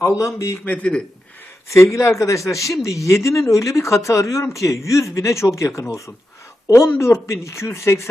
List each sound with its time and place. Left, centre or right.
0.0 s a man's voice: left
0.6 s speech: left
1.7 s speech: left